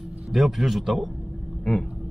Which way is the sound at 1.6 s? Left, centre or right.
Centre.